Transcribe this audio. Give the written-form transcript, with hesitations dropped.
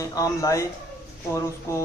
आम लाए और उसको।